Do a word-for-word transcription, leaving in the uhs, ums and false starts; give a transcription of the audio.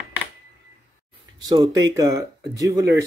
So take a, a jeweler's